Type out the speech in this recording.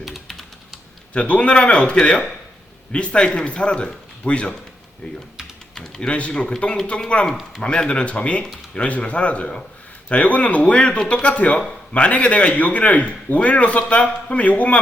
됩니다. 자, none을 하면 어떻게 돼요? 리스트 아이템이 사라져요. 보이죠? 여기가. 네, 이런 식으로 그 동그란 마음에 안 드는 점이 이런 식으로 사라져요. 자, 이거는 OL도 똑같아요. 만약에 내가 여기를 OL로 썼다? 그러면 요것만.